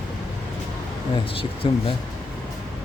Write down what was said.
Evet, çıktım ben.